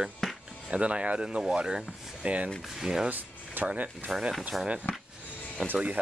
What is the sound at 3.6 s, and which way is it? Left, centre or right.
Speech, right.